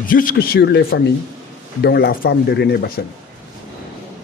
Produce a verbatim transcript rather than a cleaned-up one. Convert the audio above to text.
Jusque sur les familles, dont la femme de René Bassène.